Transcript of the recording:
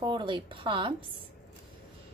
Totally pops.